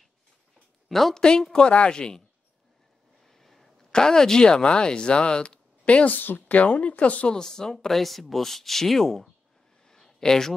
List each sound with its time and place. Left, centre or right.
0.8 s speech: centre
1.5 s a woman's voice: left
3.3 s a sound: centre
3.9 s speech: centre; by 7.3 s left
7.3 s speech: centre
9.8 s a sound: centre